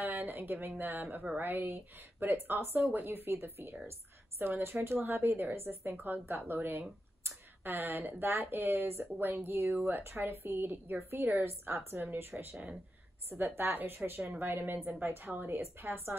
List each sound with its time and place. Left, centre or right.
0.0 s speech: right